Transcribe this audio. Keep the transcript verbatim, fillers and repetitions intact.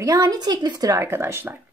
Yani tekliftir arkadaşlar.